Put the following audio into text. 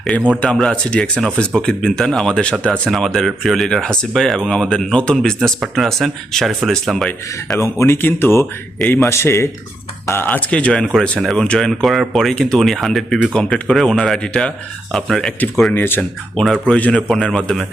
এই মুহূর্তে আমরা আছি ডিএক্সএন অফিস বুকিত বিনতাং। আমাদের সাথে আছেন আমাদের প্রিয় লিডার হাসিব ভাই এবং আমাদের নতুন বিজনেস পার্টনার আছেন শারিফুল ইসলাম ভাই। এবং উনি কিন্তু এই মাসে আজকে জয়েন করেছেন এবং জয়েন করার পরেই কিন্তু উনি 100 PV complete করে ওনার আইডিটা আপনার অ্যাক্টিভ করে নিয়েছেন ওনার প্রয়োজনীয় পণ্যের মাধ্যমে।